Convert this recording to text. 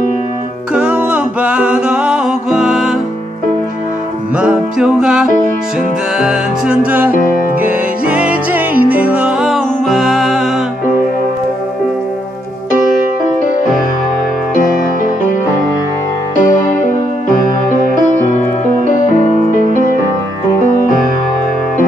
ခွင့်လွှတ်ပါတော့ကွာ။ မပြောကရှင်တန်ချင်တဲ့ တကယ်ရေးချင်နေလို့ပါ။